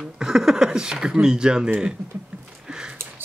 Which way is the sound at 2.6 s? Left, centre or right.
Centre.